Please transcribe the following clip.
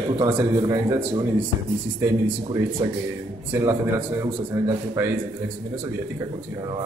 Tutta una serie di organizzazioni, di sistemi di sicurezza che sia nella Federazione Russa sia negli altri paesi dell'ex Unione Sovietica continuano.